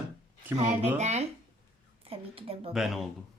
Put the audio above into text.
Kim oldu? Kaybeden tabii ki de baba. Ben oldum.